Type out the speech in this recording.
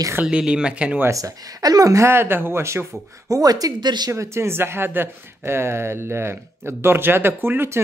يخلي لي مكان واسع. المهم هذا هو، شوفوا هو تقدر شبه تنزع هذا الدرج هذا كله.